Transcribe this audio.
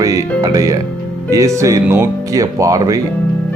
அடைய இயேசுவை நோக்கிய பார்வை.